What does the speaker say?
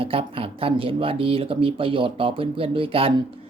นะครับ หากท่านเห็นว่าดีแล้วก็มีประโยชน์ต่อเพื่อนๆด้วยกัน